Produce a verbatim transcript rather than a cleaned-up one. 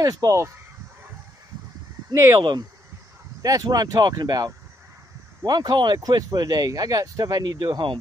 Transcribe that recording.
Tennis balls. Nailed them. That's what I'm talking about. Well, I'm calling it quits for the day. I got stuff I need to do at home.